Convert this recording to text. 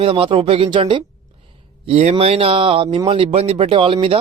మీద మాత్రం ఉపయోగించండి. ఏమైనా మిమ్మల్ని ఇబ్బంది పెట్టే వాళ్ళ మీద.